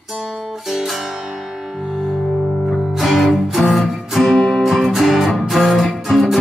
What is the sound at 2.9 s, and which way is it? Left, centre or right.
Music, centre.